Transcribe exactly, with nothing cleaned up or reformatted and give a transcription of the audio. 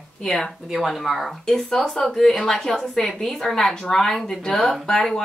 Yeah. We get one tomorrow. It's so, so good. And like Kelsey said, these are not drying. The Dove Mm-hmm. Body Wash.